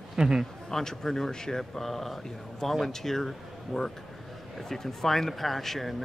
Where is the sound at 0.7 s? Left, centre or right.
Centre.